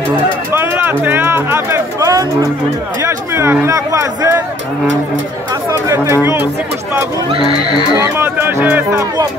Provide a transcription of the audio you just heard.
Ban la terre avec ban Vierge Miracle la croisé. Assemblée de yon si bouche pas vous. Commandant gérer sa propre.